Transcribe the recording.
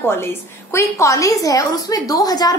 college, कोई college है और उसमें 2000